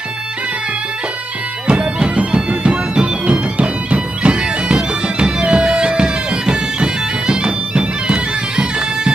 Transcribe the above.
(no speech)